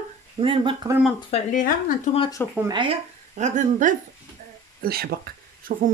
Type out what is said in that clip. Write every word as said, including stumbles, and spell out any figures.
منين قبل ما نطفي عليها نتوما غتشوفوا معايا غادي نضيف الحبق. شوفوا.